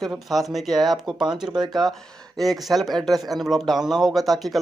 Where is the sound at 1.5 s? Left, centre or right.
Right.